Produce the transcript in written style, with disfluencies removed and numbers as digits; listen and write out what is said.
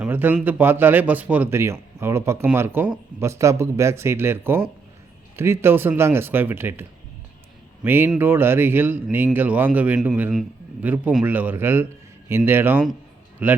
நம்ம இடத்துலேருந்து பார்த்தாலே பஸ் போகிறது தெரியும், அவ்வளோ பக்கமாக இருக்கும். பஸ் ஸ்டாப்புக்கு பேக் சைடில் இருக்கும். 3000 தாங்க square feet rate. Main road அருகில் நீங்கள் வாங்க வேண்டும் விருப்பம் உள்ளவர்கள் இந்த இடம்.